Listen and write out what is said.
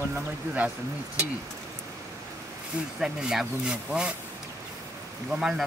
नमै रास मिची तुलसा मे ल्यागुम्योको गोमाल।